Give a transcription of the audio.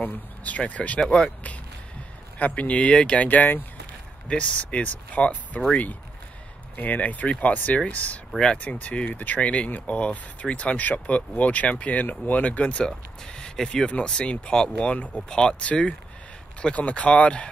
From Strength Coach Network. Happy New Year, gang gang. This is part 3 in a 3-part series reacting to the training of 3-time shot put world champion Werner Günthör. If you have not seen part 1 or part 2, click on the card.